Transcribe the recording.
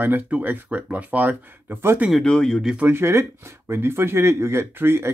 Minus 2x squared plus 5. The first thing you do, you differentiate it. When differentiate it, you get 3x.